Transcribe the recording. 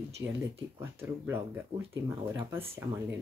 GLT4 Blog, ultima ora, passiamo alle